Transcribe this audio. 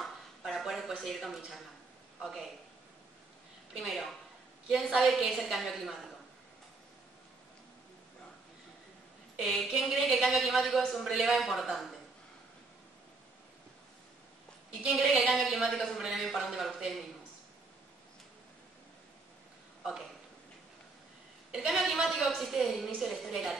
Para poder después seguir con mi charla. Ok. Primero, ¿quién sabe qué es el cambio climático? ¿Quién cree que el cambio climático es un problema importante? ¿Y quién cree que el cambio climático es un problema importante para ustedes mismos? Ok. El cambio climático existe desde el inicio de la historia de la